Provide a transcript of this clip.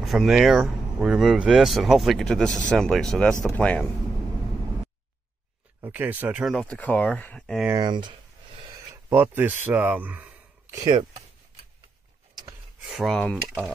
From there, we remove this and hopefully get to this assembly. So that's the plan. Okay, so I turned off the car and bought this kit from